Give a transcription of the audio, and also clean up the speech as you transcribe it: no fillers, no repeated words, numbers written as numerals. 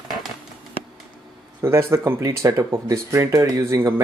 So that's the complete setup of this printer using a